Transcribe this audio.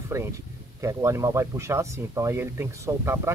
frente, que o animal vai puxar assim, então aí ele tem que soltar para